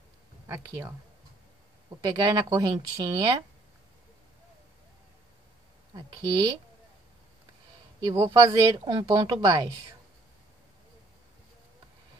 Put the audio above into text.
Aqui, ó. Vou pegar na correntinha aqui e vou fazer um ponto baixo.